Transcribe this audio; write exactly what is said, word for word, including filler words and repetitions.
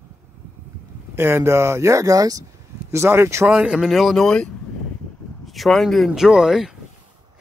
And uh, yeah, guys, just out here trying, I'm in Illinois, trying to enjoy.